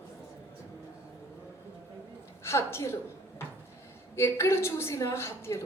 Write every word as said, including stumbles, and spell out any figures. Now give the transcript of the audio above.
హత్యలు, ఎక్కడ చూసినా హత్యలు.